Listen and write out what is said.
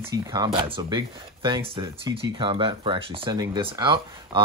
TTCombat. So big thanks to TTCombat for actually sending this out.